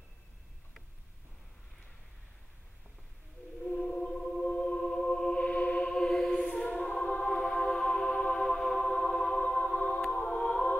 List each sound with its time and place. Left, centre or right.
3.6 s music: centre
5.4 s music: left
5.9 s choir: centre
9.4 s music: centre
10.1 s choir: centre